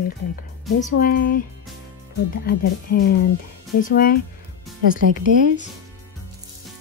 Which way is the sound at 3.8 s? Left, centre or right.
Left.